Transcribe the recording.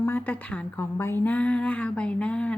มาตรฐานของใบหน้านะคะ ใบหน้า